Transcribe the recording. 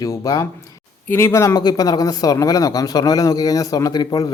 രൂപ. ഇനിയിപ്പോൾ നമുക്കിപ്പോൾ നടക്കുന്ന സ്വർണ്ണവില നോക്കാം. സ്വർണ്ണവില നോക്കിക്കഴിഞ്ഞാൽ സ്വർണ്ണത്തിനിപ്പോൾ